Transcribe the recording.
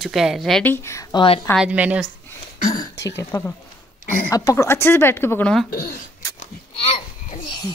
चुका है रेडी। और आज मैंने उस, ठीक है पकड़ो, अब पकड़ो, अच्छे से बैठ के पकड़ो। हाँ।